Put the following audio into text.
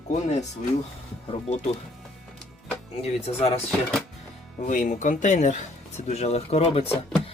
Виконує свою роботу. Дивіться, зараз ще вийму контейнер. Це дуже легко робиться.